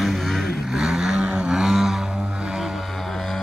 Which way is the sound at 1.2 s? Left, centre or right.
Centre.